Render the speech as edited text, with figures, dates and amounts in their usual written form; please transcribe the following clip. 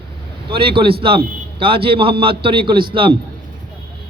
Tariqul Islam, Kazi Mohammad Tariqul Islam.